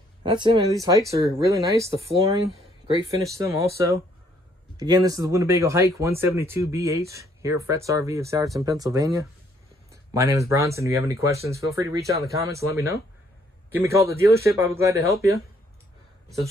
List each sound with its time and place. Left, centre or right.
0.2 s speech: centre
3.3 s speech: centre